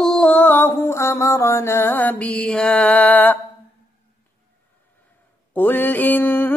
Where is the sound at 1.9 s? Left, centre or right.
Left.